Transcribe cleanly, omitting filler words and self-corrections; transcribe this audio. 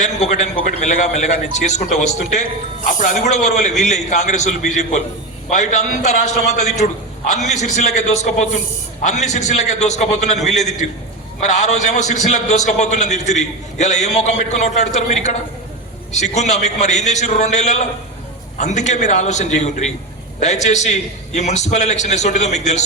ఒకటి మెల్లగా మెల్లగా నేను చేసుకుంటూ వస్తుంటే అప్పుడు అది కూడా ఓర్వలే వీళ్ళే, ఈ కాంగ్రెస్ వాళ్ళు, బీజేపీ వాళ్ళు. బయట అంతా రాష్ట్రం అంతా తిట్టుడు, అన్ని సిరిసిల్లకే దోసుకపోతుండు, అన్ని సిరిసిల్లకే దోసుకపోతున్నాను వీళ్ళే తిట్టిరు. మరి ఆ రోజేమో సిరిసిల్లకు దోసుకపోతున్నాను తిడితిరి, ఇలా ఏ ముఖం పెట్టుకుని ఓట్లాడుతారు మీరు ఇక్కడ? సిగ్గుందా మీకు? మరి ఏం చేసిర్రు 2 ఏళ్లలో? అందుకే మీరు ఆలోచన చేయండి దయచేసి. ఈ మున్సిపల్ ఎలక్షన్ ఎసొంటిదో మీకు తెలుసు.